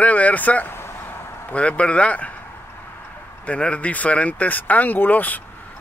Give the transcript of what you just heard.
Reversa, puedes, ¿verdad?, tener diferentes ángulos.